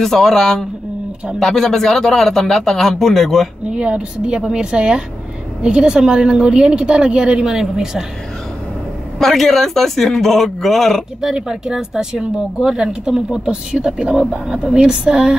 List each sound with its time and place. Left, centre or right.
0.0 s a man's voice: centre
3.7 s speech: right
7.4 s speech: centre
9.2 s speech: centre
11.1 s speech: centre